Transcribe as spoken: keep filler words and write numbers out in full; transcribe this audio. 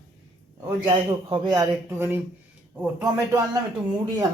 ও যাই হোক হবে। আর একটুখানি ও টমেটো আনলাম, একটু মুড়ি আনলাম।